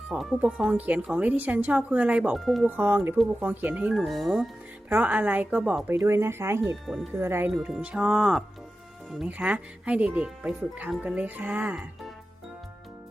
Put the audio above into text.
ขอผู้ปกครองเขียนของเล่นที่ฉันชอบคืออะไรบอกผู้ปกครองเดี๋ยวผู้ปกครองเขียนให้หนู เพราะอะไรก็บอกไปด้วยนะคะ เหตุผลคืออะไรหนูถึงชอบ เห็นไหมคะ ให้เด็กๆไปฝึกทำกันเลยค่ะ